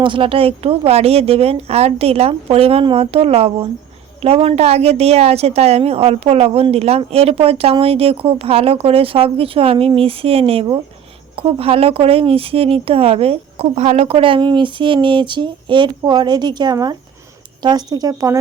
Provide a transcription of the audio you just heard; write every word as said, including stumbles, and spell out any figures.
মশলাটা একটু বাড়িয়ে দেবেন। আর দিলাম পরিমাণ মতো লবণ। লবণটা আগে দেওয়া আছে, তাই আমি অল্প লবণ দিলাম। এরপর চামচ দিয়ে খুব ভালো করে সব কিছু আমি মিশিয়ে নেব। খুব ভালো করে মিশিয়ে নিতে হবে। খুব ভালো করে আমি মিশিয়ে নিয়েছি। এরপর এদিকে আমার দশ থেকে পনেরো।